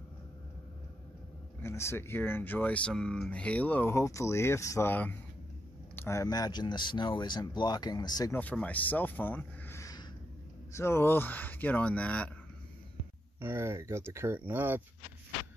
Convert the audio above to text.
I'm gonna sit here and enjoy some halo, hopefully, if I imagine the snow isn't blocking the signal for my cell phone. So we'll get on that. All right, got the curtain up.